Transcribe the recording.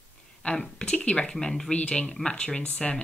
Particularly recommend reading Maturin's sermon.